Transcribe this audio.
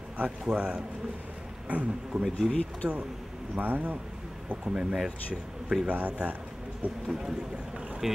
Acqua come diritto umano o come merce privata o pubblica? Quindi.